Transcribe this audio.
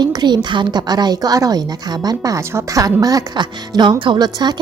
ปิ้งครีมทานกับอะไรก็อร่อยนะคะ บ้านป่าชอบทานมากค่ะ น้องเขารสชาติ